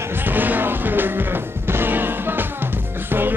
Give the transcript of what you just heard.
Slow down, baby. Slow